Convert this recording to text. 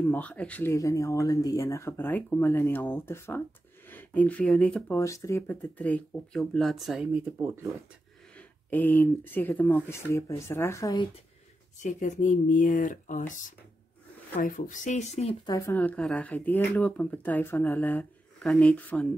Mag actually 'n liniaal in die ene gebruik om 'n liniaal te vat en vir jou net 'n paar strepe te trek op jou bladsy met 'n potlood. En seker te maak die strepe is reguit, seker nie meer as 5 of 6 nie. Party van hulle kan reguit deurloop en party van hulle kan net van